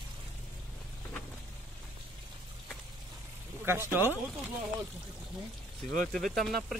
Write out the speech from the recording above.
Ukaž to? Ty vole, tebe tam.